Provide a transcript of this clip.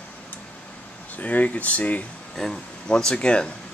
So here you can see, and once again,